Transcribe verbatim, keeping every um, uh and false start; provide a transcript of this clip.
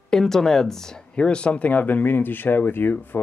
Internet, here is something I've been meaning to share with you for